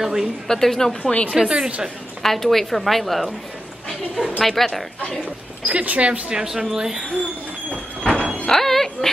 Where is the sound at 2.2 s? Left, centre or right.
Centre.